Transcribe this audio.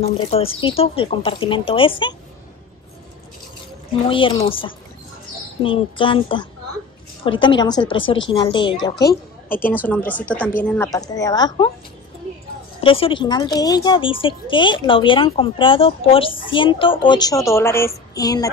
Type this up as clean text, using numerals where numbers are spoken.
Nombre todo escrito, el compartimento S. Muy hermosa. Me encanta. Ahorita miramos el precio original de ella, ¿ok? Ahí tiene su nombrecito también en la parte de abajo. Precio original de ella dice que la hubieran comprado por $108 en la